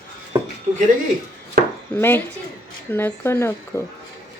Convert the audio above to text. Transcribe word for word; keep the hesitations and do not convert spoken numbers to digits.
तू खेलेगी? मैं नको नको.